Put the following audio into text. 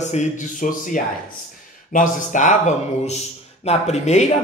Redes sociais. Nós estávamos na primeira